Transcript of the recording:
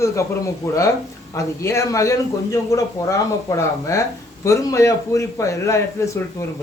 அப்புறமும் கூட அது என் மகன் கொஞ்சம் கூட பொறாமப்படாமல் பெருமையாக பூரிப்பாக எல்லா இடத்துலையும் சொல்லிட்டு வரும்.